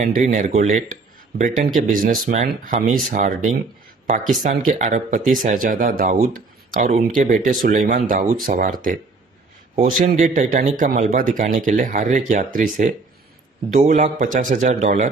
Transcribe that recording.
Henry नेरगोलेट, Britain के businessman Hamish Hardinge, Pakistan के अरबपति शहजादा दाऊद और उनके बेटे सुलेमान दाऊद सवार थे। ओशियन गेट टाइटैनिक का मलबा दिखाने के लिए हर एक यात्री से $250,000।